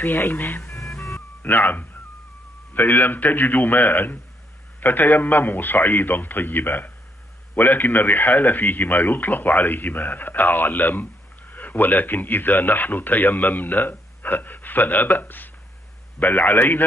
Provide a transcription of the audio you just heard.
يا إمام. نعم، فإن لم تجدوا ماء فتيمموا صعيدا طيبا، ولكن الرحال فيه ما يطلق عليه ماء. أعلم، ولكن إذا نحن تيممنا فلا بأس. بل علينا.